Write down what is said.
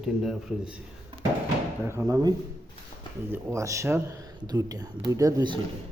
তিনটা উপরে দিছি। এখন আমি এই যে ওয়াশার দুইটা দুইটা দুই সাইডে।